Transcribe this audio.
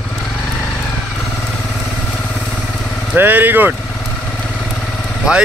Very good भाई।